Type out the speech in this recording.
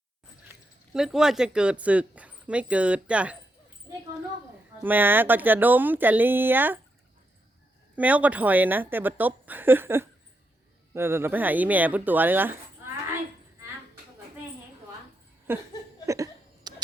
นึกว่าจะเกิดศึก ไม่เกิดจ้ะ หมาก็จะดมจะเลีย แมวก็ถอยนะ แต่บ่ตบ เดี๋ยวเราไปหาอีแม่ปุ้นตั๋วเลยวะ